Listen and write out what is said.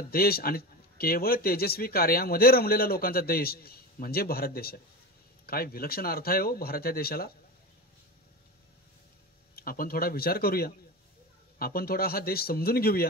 देश आणि केवळ तेजस्वी कार्यामध्ये रमलेल्या लोकांचा देश म्हणजे भारत देश आहे. काय विलक्षण अर्थ आहे हो भारत या देशाला. आपण थोडा विचार करूया, आपण थोडा हा देश समजून घेऊया.